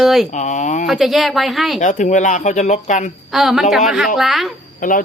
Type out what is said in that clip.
ย อ๋อ เขาจะแยกไว้ให้ แล้วถึงเวลาเขาจะลบกัน เออ มันจะมาหักล้าง เรา